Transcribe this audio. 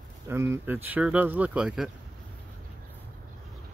And it sure does look like it.